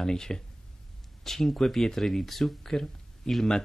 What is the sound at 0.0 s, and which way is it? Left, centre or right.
Speech, left.